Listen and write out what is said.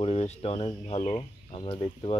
পরিবেশটা অনেক ভালো, আমরা দেখতে।